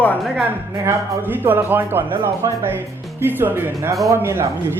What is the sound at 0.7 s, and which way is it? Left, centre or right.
Speech, right.